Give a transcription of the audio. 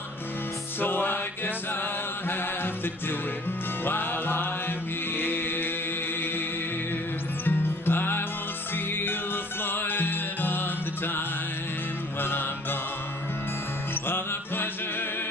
So I guess I'll have to do it while I'm here. I won't feel the flowing of the time when I'm gone. For the pleasure.